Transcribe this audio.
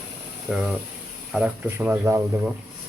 তো আর একটু সময় জাল দেবো।